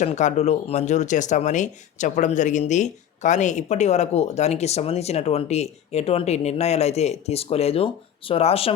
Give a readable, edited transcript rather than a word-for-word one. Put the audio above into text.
కార్డులు మంజూరు చేస్తామని చెప్పడం జరిగింది. కానీ ఇప్పటి వరకు దానికి సంబంధించినటువంటి ఎటువంటి నిర్ణయాలు అయితే తీసుకోలేదు. సో రాష్ట్రం.